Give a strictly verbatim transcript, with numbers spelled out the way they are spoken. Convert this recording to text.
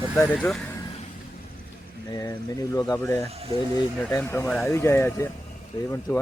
કરતા રહેજો. ને મિની બ્લોગ આપણે ડેલી ટાઈમ પ્રમાણે આવી જાય છે, તો એ પણ જોવા.